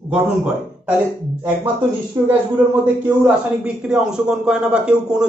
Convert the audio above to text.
গঠন করে। তাহলে একমাত্র নিষ্ক্রিয় গ্যাসগুলোর মধ্যে কেউ রাসায়নিক বিক্রিয়ায় অংশগ্রহণ করে না বা কেউ কোনো